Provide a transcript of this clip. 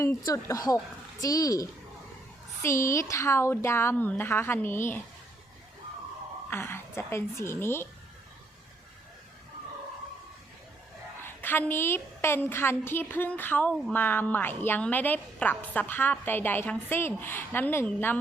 1.6G สีเทาดำนะคะคันนี้ จะเป็นสีนี้ คันนี้เป็นคันที่เพิ่งเข้ามาใหม่ยังไม่ได้ปรับสภาพใดๆทั้งสิ้น น้ำหนึ่งน้ำ